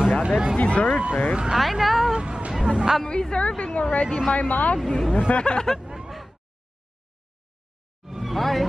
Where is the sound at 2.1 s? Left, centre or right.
Right.